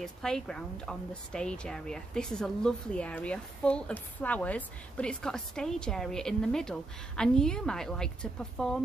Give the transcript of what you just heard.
Playground on the stage area. This is a lovely area full of flowers, but it's got a stage area in the middle, and you might like to perform.